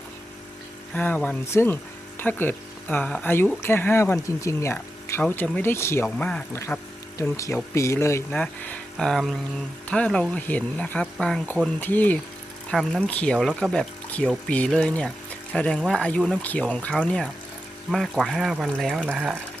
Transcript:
5 วันซึ่งถ้าเกิดอายุแค่ 5 วันจริงๆเนี่ยเขาจะไม่ได้เขียวมากนะครับ จนเขียวปีเลยนะ ถ้าเราเห็นนะครับบางคนที่ทำน้ำเขียวแล้วก็แบบเขียวปีเลยเนี่ยแสดงว่าอายุน้ำเขียวของเขาเนี่ย มากกว่า 5 วันแล้วนะฮะ